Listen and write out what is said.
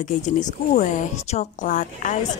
Berbagai jenis kue, coklat, ice.